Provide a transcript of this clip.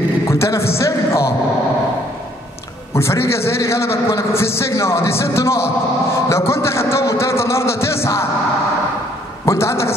كنت أنا في السجن؟ والفريق الجزائري غلبك وأنا كنت في السجن. دي 6 نقط، لو كنت خدتهم وثلاثة النهارده 9، وانت عندك.